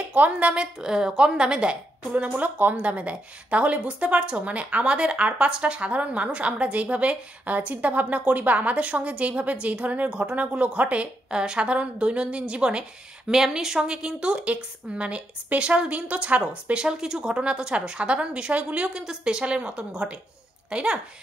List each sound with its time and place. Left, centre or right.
0.1 s speech: right
2.3 s speech: right
13.3 s speech: centre; by 18.9 s right
18.9 s a woman's voice: centre